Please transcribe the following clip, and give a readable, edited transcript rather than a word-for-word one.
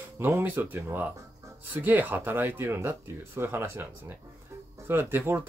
脳みそっていうのはすげえ働いているんだっていう、そういう話なんですね。それはデフォルト。